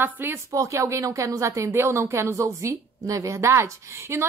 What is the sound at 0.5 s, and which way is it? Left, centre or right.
Speech, right.